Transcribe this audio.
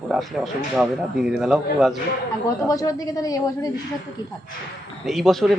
আসলে অসুবিধা হবে না, দিনের বেলাও কেউ আসবে। আর গত বছরের থেকে তাহলে এবছরের বিশেষত্ব কি থাকছে? এই বছরে।